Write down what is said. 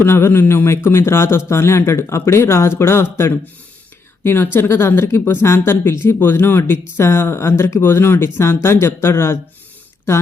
నిన్ను ఎక్కువ మేము తర్వాత వస్తానులే అంటాడు. అప్పుడే రాజు కూడా వస్తాడు. నేను వచ్చాను కదా, అందరికీ శాంతాన్ని పిలిచి భోజనం వడ్డించా, అందరికీ భోజనం వడ్డించి శాంత అని చెప్తాడు రాజు.